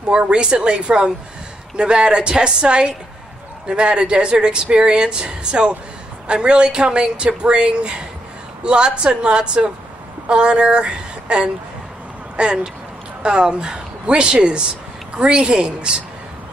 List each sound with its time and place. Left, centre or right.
0.1 s a woman's voice: right